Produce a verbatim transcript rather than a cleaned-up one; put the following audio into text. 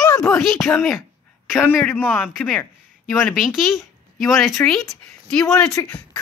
Come on, Boogie, come here. Come here to Mom. Come here. You want a binky? You want a treat? Do you want a treat?